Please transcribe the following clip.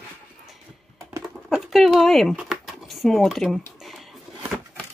Открываем, смотрим.